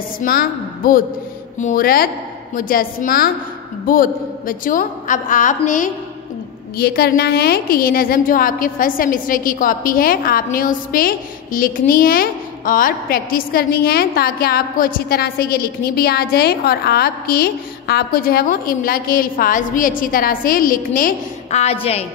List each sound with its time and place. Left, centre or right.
0.2 s a woman's voice: left